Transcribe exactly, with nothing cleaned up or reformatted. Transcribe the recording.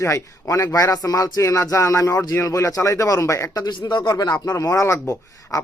High. অনেক virus মাল চেয়ে না জানা, আমি অরিজিনাল বইলা চালাইতে পারুম ভাই। একটা জিনিস চিন্তা করবেন, আপনার মরা লাগবো।